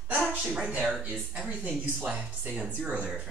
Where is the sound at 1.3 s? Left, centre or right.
Right.